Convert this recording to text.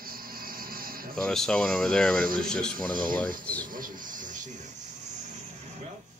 Thought I saw one over there, but it was just one of the lights.